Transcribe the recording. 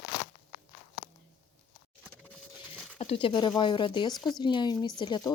А тут я вириваю редиску, звільняю місце для того,